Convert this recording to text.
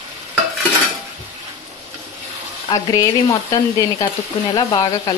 ఆ గ్రేవీ మొత్తం దీనికి అతుక్కునేలా బాగా.